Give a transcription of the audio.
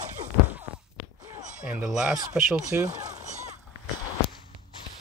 And the last special two.